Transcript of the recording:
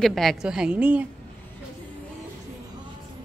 के बैग तो है ही नहीं है।